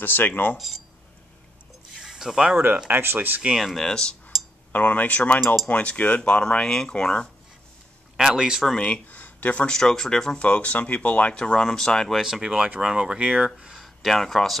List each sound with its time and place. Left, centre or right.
0.0 s speech: left
2.0 s a sound: centre
2.5 s speech: right
3.5 s speech: centre
3.8 s speech: centre
4.7 s speech: left
6.4 s speech: centre
8.2 s speech: centre
8.7 s speech: centre
9.1 s a sound: left
9.7 s speech: centre
10.4 s speech: left; by 12.2 s centre
12.2 s speech: centre
13.7 s speech: centre